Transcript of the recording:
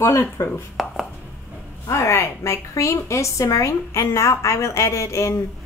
Bulletproof. Alright, my cream is simmering and now I will add it in.